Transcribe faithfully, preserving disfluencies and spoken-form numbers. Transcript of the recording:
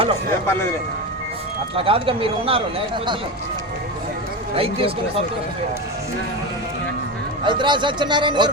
ఏం పర్లేదు. అట్లా కాదుగా, మీరు ఉన్నారు, లేకపోతే రైతు తీసుకుని సంతోషం. హైదరాబాద్ సత్యనారాయణ గారు.